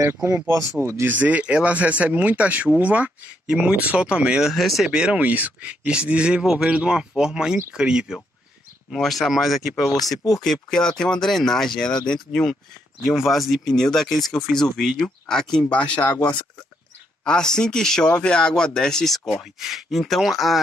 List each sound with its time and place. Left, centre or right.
0.0 s speech: right
0.7 s speech: right
1.0 s speech: right
4.4 s speech: centre
4.8 s speech: centre
5.2 s speech: right; by 8.2 s centre
8.9 s speech: centre
10.4 s speech: centre
13.0 s speech: centre
15.7 s speech: left
17.2 s speech: centre
18.0 s speech: centre
19.3 s speech: centre